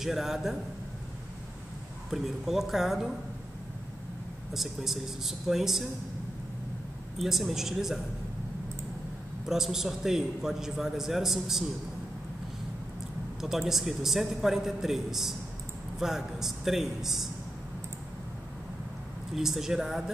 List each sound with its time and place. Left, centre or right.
0.0 s a man's voice: centre
2.0 s a man's voice: centre
4.6 s a man's voice: centre
7.2 s a man's voice: centre
9.5 s a man's voice: centre
13.4 s a man's voice: centre
19.3 s a man's voice: centre